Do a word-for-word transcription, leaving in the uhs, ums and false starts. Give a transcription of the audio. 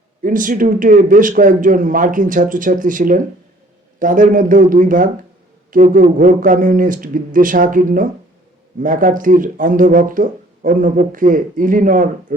ইনস্টিটিউটে বেশ কয়েকজন মার্কিন ছাত্রছাত্রী ছিলেন। তাদের মধ্যেও দুই ভাগ, কেউ কেউ ঘোর কমিউনিস্ট বিদ্বেষাকীর্ণ, ম্যাকার্থির অন্ধভক্ত, অন্যপক্ষে ইলিনর।